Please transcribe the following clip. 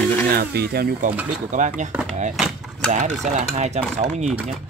Sử dụng như nào tùy theo nhu cầu mục đích của các bác nhé. Đấy. Giá thì sẽ là 260.000 nhé.